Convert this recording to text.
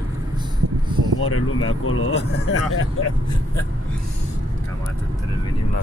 Omoară lumea acolo. Da. Cam atât, revenim la